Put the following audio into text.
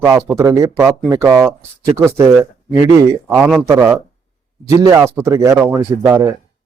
ಆಸ್ಪತ್ರೆಯಲ್ಲಿ ಪ್ರಾಥಮಿಕ ಚಿಕಿತ್ಸೆ ನೀಡಿ ಆನಂತರ ಜಿಲ್ಲೆ ಆಸ್ಪತ್ರೆಗೆ ರವಾನಿಸಿದ್ದಾರೆ.